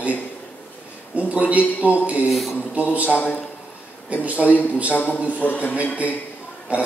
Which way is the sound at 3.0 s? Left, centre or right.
Left.